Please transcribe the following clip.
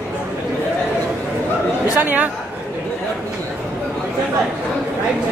ईशान यहाँ।